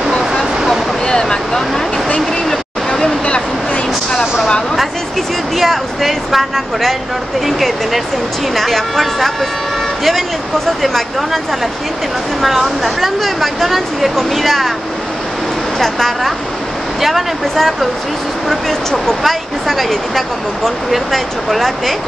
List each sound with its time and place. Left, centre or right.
1.0 s a sound: centre
5.6 s a sound: centre
7.4 s speech: centre
10.8 s speech: centre
12.4 s speech: centre
17.0 s speech: centre
18.5 s speech: centre